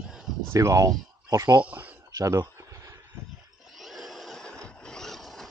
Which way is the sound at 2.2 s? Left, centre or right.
Right.